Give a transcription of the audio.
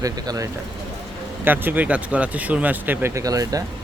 একটা কালার এটা, কারচুপির কাজ করা আছে, সুরমাস টাইপের একটা কালার এটা।